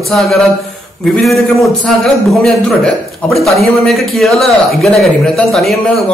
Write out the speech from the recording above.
උත්සාහ කරත්, විවිධ විවිධ ක්‍රම උත්සාහ කරත් බොහොමයක් දුරට අපිට තනියම මේක කියලා ඉගෙන ගැනීම නැත්නම් තනියම.